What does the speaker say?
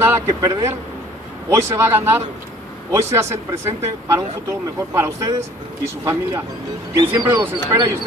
Nada que perder, hoy se va a ganar, hoy se hace el presente para un futuro mejor para ustedes y su familia, quien siempre los espera y ustedes.